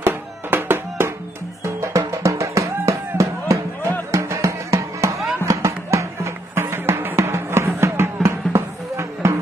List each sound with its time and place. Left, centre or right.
0.0 s music: right
1.6 s music: right